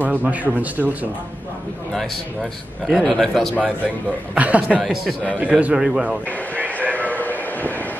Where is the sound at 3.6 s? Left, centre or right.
Right.